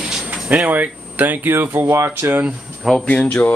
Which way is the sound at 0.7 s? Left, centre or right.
Right.